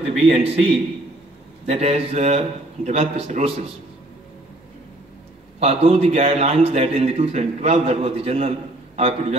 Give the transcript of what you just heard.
The B and C that has developed cirrhosis. For those the guidelines that in the 2012, that was the Journal of